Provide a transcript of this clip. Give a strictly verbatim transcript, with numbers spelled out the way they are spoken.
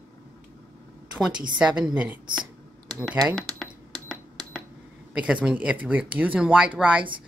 twenty-seven minutes, okay? Because when if we're using white rice,